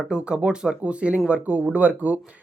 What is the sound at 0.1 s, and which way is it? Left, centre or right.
Speech, right.